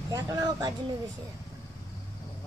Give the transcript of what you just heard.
এখন আমার কাজ জন্য বেশি।